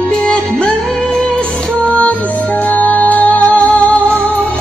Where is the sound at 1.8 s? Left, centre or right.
Left.